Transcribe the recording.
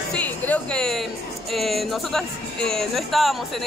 Sí, creo que nosotras no estábamos en